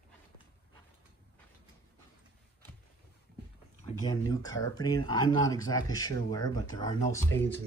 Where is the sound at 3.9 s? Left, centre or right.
Centre.